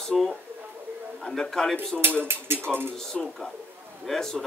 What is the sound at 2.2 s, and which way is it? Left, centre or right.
Speech, right.